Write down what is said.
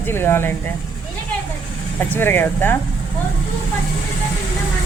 బజ్జీలు కావాలంటే పచ్చిమిరకాయ వద్దా?